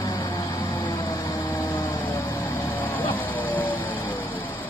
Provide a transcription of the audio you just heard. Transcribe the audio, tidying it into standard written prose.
(no speech)